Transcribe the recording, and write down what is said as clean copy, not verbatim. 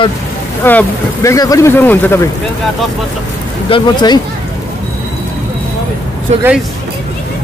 बेलुका कति बजीसम्म हुन्छ तपाईँ? बेलुका 10 बज्छ। 10 बज्छ है। So guys.